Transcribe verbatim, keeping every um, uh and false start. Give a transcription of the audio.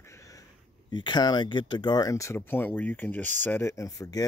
You kinda get the garden to the point where you can just set it and forget.